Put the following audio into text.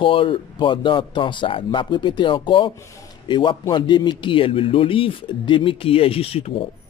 Kò l pandan tan sa. M ap repete ankò, e w ap pran demi kiyè lwil doliv, demi kiyè ji sitwon.